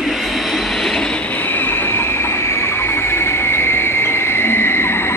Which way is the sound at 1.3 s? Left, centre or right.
Left.